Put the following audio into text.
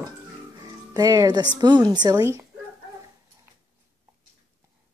There, the spoon, silly.